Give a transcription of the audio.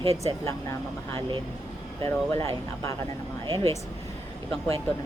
Headset lang na mamahalin. Pero wala eh, naapakan na ng mga, anyways, ibang kwento na.